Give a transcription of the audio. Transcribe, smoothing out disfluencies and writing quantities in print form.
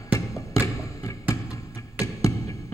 (no speech)